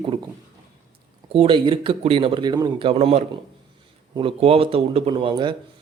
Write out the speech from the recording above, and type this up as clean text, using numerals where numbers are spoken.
கொடுக்கும். கூட இருக்கக்கூடிய நபர்களிடம் நீங்கள் கவனமாக இருக்கணும். உங்களுக்கு கோபத்தை உண்டு பண்ணுவாங்க.